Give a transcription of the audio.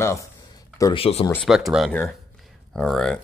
Mouth. Better show some respect around here. All right.